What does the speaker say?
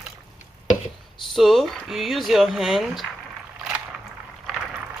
So you use your hand.